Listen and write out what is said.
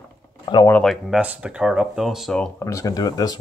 I don't want to like mess the card up though, so I'm just going to do it this